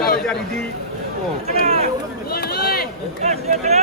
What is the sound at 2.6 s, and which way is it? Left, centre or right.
Run, left.